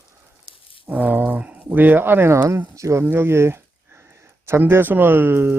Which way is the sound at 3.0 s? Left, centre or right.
Right.